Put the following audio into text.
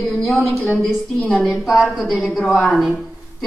Riunione clandestina nel Parco delle Groane.